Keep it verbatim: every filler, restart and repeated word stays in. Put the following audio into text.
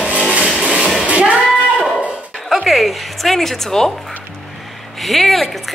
Ja! Oké, training zit erop. Heerlijke training.